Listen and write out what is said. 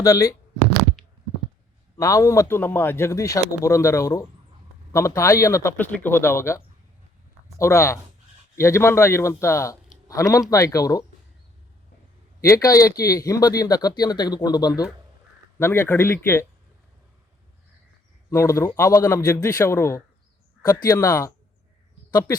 ದಲ್ಲಿ ನಾವು ಮತ್ತು ನಮ್ಮ ಜಗದೀಶ್ ಹಾಗೂ ಪುರಂದರ್ ಅವರು ನಮ್ಮ ತಾಯಿಯನ್ನು ತಪ್ಪಿಸಲಿಕ್ಕೆ ಹೋದವಾಗ ಅವರ ಯಜಮಾನರಾಗಿರುವಂಥ ಹನುಮಂತ ನಾಯ್ಕ ಅವರು ಏಕಾಏಕಿ ಹಿಂಬದಿಯಿಂದ ಕತ್ತಿಯನ್ನು ತೆಗೆದುಕೊಂಡು ಬಂದು ನನಗೆ ಕಡಿಲಿಕ್ಕೆ ನೋಡಿದ್ರು. ಆವಾಗ ನಮ್ಮ ಜಗದೀಶ್ ಅವರು ಕತ್ತಿಯನ್ನು ತಪ್ಪಿಸಿ.